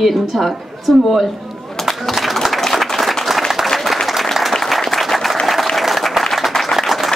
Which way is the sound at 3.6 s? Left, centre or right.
Centre.